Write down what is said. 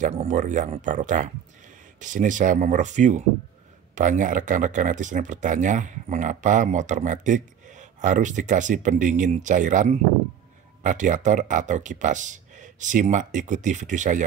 Yang umur yang barokah. Di sini saya mau mereview. Banyak rekan-rekan netizen yang bertanya mengapa motor matic harus dikasih pendingin cairan, radiator atau kipas. Simak, ikuti video saya.